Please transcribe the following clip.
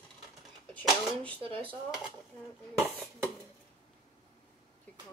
A challenge that I saw. So apparently it's.